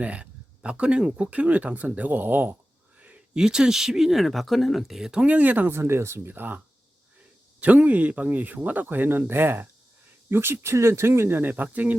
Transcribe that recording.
박근혜는 국회의원에 당선되고 2012년에 박근혜는 대통령에 당선되었습니다. 정미방이 흉하다고 했는데 67년 정미년에 박정희.